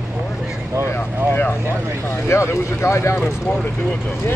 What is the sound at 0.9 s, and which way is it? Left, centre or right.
Speech, left.